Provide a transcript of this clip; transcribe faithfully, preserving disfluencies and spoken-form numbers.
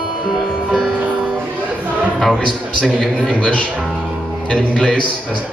I'll be singing it in English, in Inglés, as